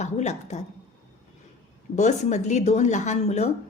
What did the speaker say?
पाहू लागतात. बसमधली दोन लहान मुलं.